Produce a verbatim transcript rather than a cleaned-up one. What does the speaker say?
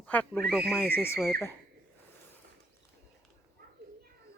พักดูดอกไม้สวยๆไป